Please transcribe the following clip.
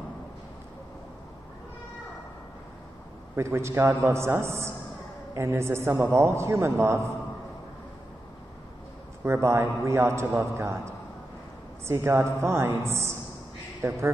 with which God loves us and is the sum of all human love whereby we ought to love God. See, God finds the perfect